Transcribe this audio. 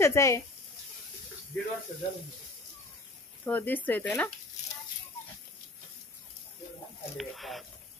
आहे. 1.5 वर्ष झालं. हो, दिसतोय तो ना.